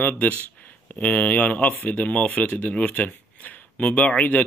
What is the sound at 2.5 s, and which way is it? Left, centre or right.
Speech, left.